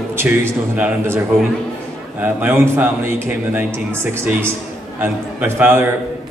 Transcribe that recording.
Choose Northern Ireland as their home. My own family came in the 1960s, and my father